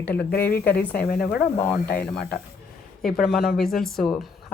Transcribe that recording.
Gravy curries ఏమైనా కూడా బాగుంటాయి అన్నమాట. ఇప్పుడు మనం విజిల్స్.